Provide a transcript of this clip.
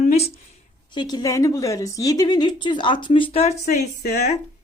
Şekillerini buluyoruz. 7364 sayısı.